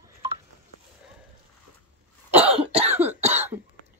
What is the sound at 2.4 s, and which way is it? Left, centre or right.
Cough, right.